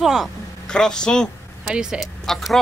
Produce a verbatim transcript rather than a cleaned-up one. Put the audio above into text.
Croissant. How do you say it? A croissant.